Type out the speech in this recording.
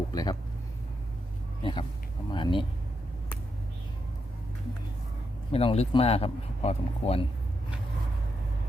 เลยครับ นี่ครับ ประมาณนี้ ไม่ต้องลึกมากครับ พอสมควร